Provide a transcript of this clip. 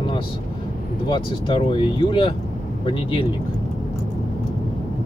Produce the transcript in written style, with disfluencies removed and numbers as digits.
У нас 22 июля, понедельник.